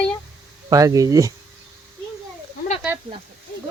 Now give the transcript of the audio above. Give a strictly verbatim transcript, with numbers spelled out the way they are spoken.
ભાગી જી. હમણાં કાપ નાખો.